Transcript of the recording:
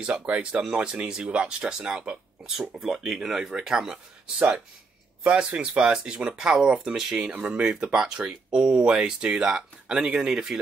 Upgrades done nice and easy without stressing out, but I'm sort of like leaning over a camera. So first things first is you want to power off the machine and remove the battery. Always do that. And then you're going to need a few